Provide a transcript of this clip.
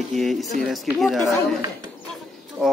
ये इसे रेस्क्यू किया जा रहा है।